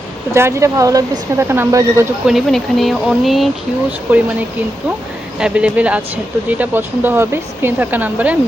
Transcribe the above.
তো যার যেটা ভালো লাগবে স্ক্রিনে থাকা নাম্বারে যোগাযোগ করে নেবেন। এখানে অনেক হিউজ পরিমাণে কিন্তু অ্যাভেলেবেল আছে। তো যেটা পছন্দ হবে স্ক্রিনে থাকা নাম্বারে।